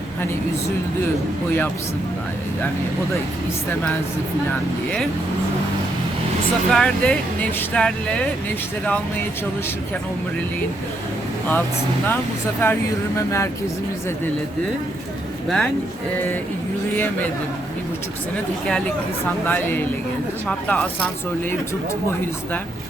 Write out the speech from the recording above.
Hani üzüldü o yapsın, yani o da istemezdi filan diye. Bu sefer de neşterle, neşteri almaya çalışırken omuriliğin altından bu sefer yürüme merkezimi zedeledi. Ben yürüyemedim. 1,5 sene tekerlekli sandalyeyle gezdim. Hatta asansörle ev tuttum o yüzden.